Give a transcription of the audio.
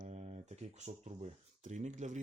Такий кусок труби. Трійник для.